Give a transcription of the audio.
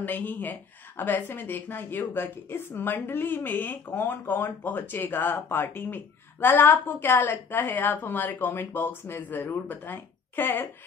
नहीं है। अब ऐसे में देखना ये होगा कि इस मंडली में कौन कौन पहुंचेगा पार्टी में। वेल, आपको क्या लगता है, आप हमारे कमेंट बॉक्स में जरूर बताएं। खैर,